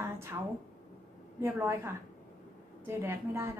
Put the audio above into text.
เฉา เรียบร้อยค่ะ เจอแดดไม่ได้นะ